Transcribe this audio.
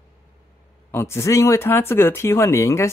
哦，只是因为它这个替换脸应该。